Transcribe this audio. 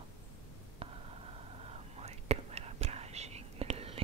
Amo il camera brushing.